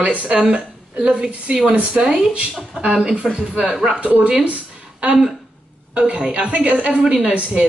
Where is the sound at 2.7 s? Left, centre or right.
Centre.